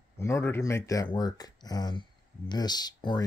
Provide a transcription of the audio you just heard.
In order to make that work on this